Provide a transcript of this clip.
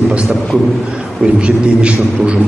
Бастап көп өзімше теміршілікті уже.